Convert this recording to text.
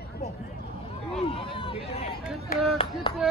Get there, get there.